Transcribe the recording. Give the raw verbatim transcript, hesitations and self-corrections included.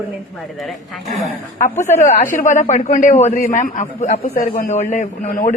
ನಿಂತು ಮಾಡಿದ್ದಾರೆ. Thank you Varuna. Appu sir ಆಶೀರ್ವಾದ ಪಡ್ಕೊಂಡೇ ಹೋದ್ರಿ ಮ್ಯಾಮ್. ಅಪ್ಪು ಅಪ್ಪು ಸರ್ಗೆ ಒಂದು ಒಳ್ಳೆ ನಾವು ನೋಡಿ.